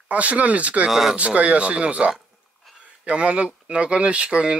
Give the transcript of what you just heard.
足が短いから使いやすいのさ。山の中の日陰。